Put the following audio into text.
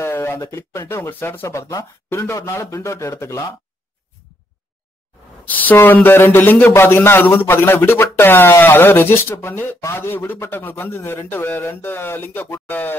அந்த கிளிக் பண்ணிட்டு உங்க ஸ்டேட்டஸை பார்த்துக்கலாம். பிரிண்ட் அவுட்னால பிரிண்ட் அவுட் எடுத்துக்கலாம். சோ இந்த ரெண்டு லிங்க் பாத்தீங்கன்னா அது வந்து பாத்தீங்கன்னா விடுபட்ட, அதாவது ரெஜிஸ்டர் பண்ணி பாதியை விடுபட்டவங்களுக்கு வந்து இந்த ரெண்டு லிங்கை கூட.